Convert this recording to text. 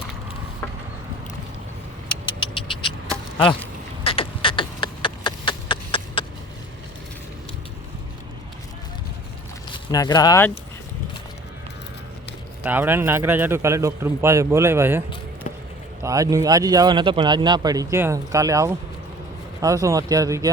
હાલો નાગરાજ. તો આપણે નાગરાજ આટલું કાલે ડૉક્ટર પાસે બોલાવ્યા છે. તો આજનું આજે જ આવવાના હતા, પણ આજ ના પડી કે કાલે આવશું. અત્યારે તો કે.